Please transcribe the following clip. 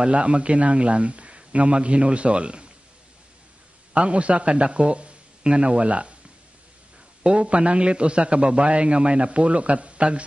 Wala magkinahanglan nga maghinulsol. Ang usa ka dako nga nawala. O pananglit usa ka babaye nga may 10 ka.